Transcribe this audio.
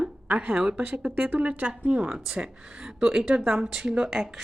আর হ্যাঁ, ওই পাশে একটা তেঁতুলের চাটনিও আছে। তো এটার দাম ছিল।